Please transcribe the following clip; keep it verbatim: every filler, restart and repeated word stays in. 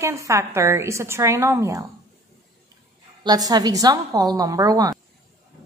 Factor is a trinomial. Let's have example number one.